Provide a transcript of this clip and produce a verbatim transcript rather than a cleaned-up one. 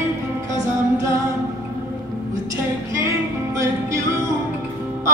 'Cause I'm done with taking with you.